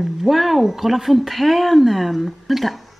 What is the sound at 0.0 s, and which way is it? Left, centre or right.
Speech, centre.